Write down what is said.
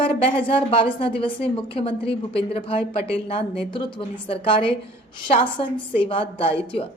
2022ના દિવસે મુખ્યમંત્રી ભૂપેન્દ્રભાઈ પટેલના નેતૃત્વની સરકારે શાસન સેવા દાયિત્વ.